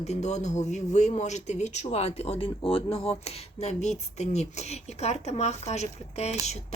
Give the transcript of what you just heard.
Один до одного. Ви можете відчувати один одного на відстані. І карта Маг каже про те, що